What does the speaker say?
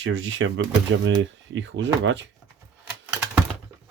Już dzisiaj będziemy ich używać.